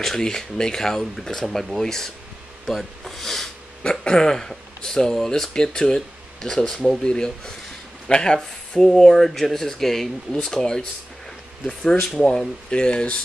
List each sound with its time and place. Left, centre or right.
0.0 s speech: centre